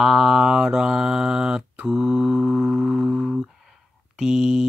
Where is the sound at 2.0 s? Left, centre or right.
Right.